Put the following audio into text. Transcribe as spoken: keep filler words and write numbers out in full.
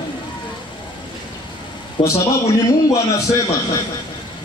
Kwa sababu ni Mungu anasema.